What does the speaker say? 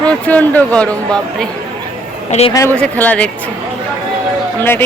প্রচণ্ড গরম বাপরে। আর এখানে বসে খেলা দেখছে। আমরা একটা।